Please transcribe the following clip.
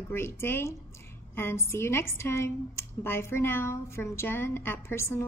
Great day and see you next time. Bye for now from Jen at Personal.